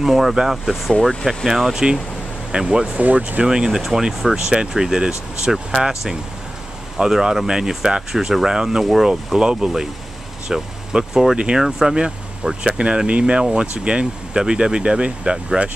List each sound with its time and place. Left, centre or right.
0.0 s speech: centre
3.0 s speech: right
3.4 s speech: centre